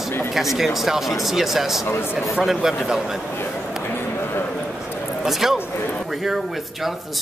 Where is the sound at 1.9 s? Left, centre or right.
Left.